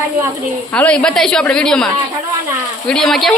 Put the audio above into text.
હાલો, એ બતાવીશું આપણે વિડીયોમાં. કેવું?